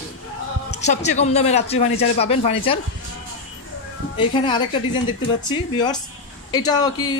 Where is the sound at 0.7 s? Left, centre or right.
Centre.